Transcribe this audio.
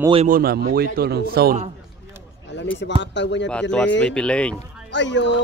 1-1 បាទ1-0 ឥឡូវនេះសេវាទៅវិញហើយ បាទទាត់ស្វីពីលេង អាយូ។